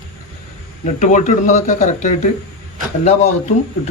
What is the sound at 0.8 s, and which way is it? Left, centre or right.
A man's voice, left.